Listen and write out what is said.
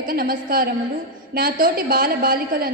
నమస్కారములు. నాతోటి బాల బాలికల.